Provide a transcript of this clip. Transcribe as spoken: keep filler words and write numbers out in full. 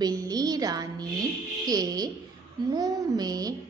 बिल्ली रानी के मुंह में।